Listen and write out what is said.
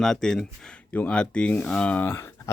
Natin yung ating